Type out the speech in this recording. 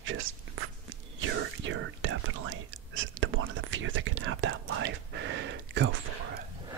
Just you're definitely one of the few that can have that life. Go for it.